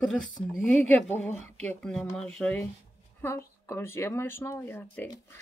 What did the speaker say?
Prisnigę buvo kiek nemažai. Aš sakau, žiemą iš naujo ateina.